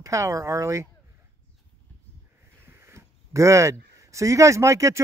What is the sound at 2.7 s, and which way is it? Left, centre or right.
Speech, right.